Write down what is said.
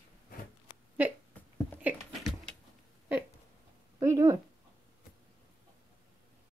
Hey, hey, hey, what are you doing?